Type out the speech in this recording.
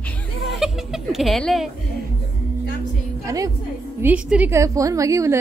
गेले. अरे विश तरी कर, फोन मागीर उलय.